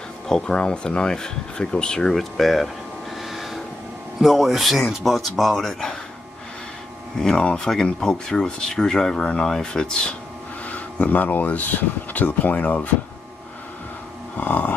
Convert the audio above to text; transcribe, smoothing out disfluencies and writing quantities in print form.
Poke around with a knife. If it goes through, it's bad. No ifs, ands, buts about it. You know, if I can poke through with a screwdriver or a knife, the metal is to the point of